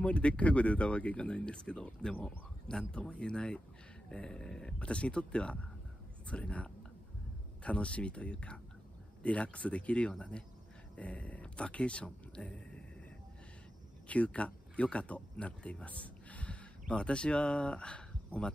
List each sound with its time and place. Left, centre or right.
0.0 s speech: left
4.1 s a sound: left
4.7 s speech: left
14.0 s speech: left
16.9 s speech: left